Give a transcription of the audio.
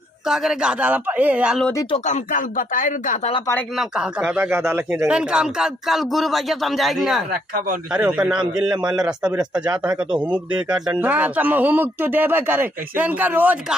का करे गादाला ए यार लोधी तो कम कल बताए गादाला पाड़े के नाम कहा कर। गादा गादाला की जंगल। इनका हम कल गुरु भैया समझाएगी ना। रखा कौन? अरे ओकर नाम जिन ले मान ला रास्ता भी रास्ता जाता है तो हुमुक दे का डंडा। हां सब हुमुक तो देबे करे इनका रोज का।